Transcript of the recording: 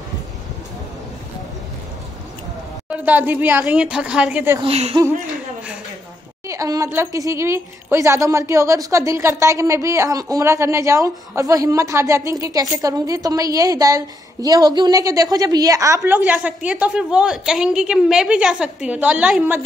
और दादी भी आ गई हैं थक हार के, देखो। मतलब किसी की भी कोई ज़्यादा उम्र की होगा उसका दिल करता है कि मैं भी हम उम्रा करने जाऊं और वो हिम्मत हार जाती हैं कि कैसे करूंगी। तो मैं ये हिदायत ये होगी उन्हें कि देखो जब ये आप लोग जा सकती है तो फिर वो कहेंगी कि मैं भी जा सकती हूँ। तो अल्लाह हिम्मत।